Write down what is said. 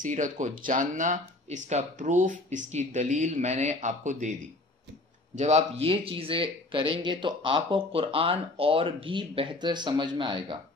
सीरत को जानना, इसका प्रूफ, इसकी दलील मैंने आपको दे दी। जब आप ये चीज़ें करेंगे तो आपको कुरान और भी बेहतर समझ में आएगा।